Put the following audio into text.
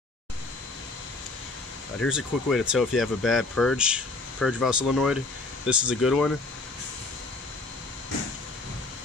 Here's a quick way to tell if you have a bad purge valve solenoid. This is a good one.